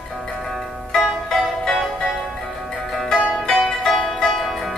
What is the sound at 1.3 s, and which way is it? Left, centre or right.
Music, centre.